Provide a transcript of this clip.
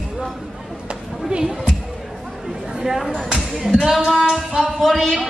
Drama favorit.